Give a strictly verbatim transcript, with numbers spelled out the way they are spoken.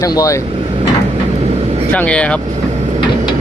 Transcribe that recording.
ช่างบอย ช่างแอร์ครับ